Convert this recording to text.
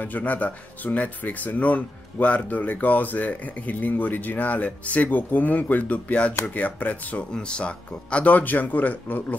Giornata su Netflix non guardo le cose in lingua originale, seguo comunque il doppiaggio che apprezzo un sacco. Ad oggi ancora l'ho